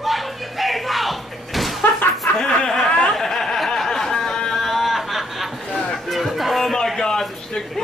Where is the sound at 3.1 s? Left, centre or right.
Centre.